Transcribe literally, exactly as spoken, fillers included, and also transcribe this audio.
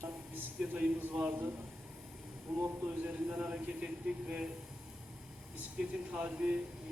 Bisiklet ayımız vardı. Bu motto üzerinden hareket ettik ve bisikletin kalbi.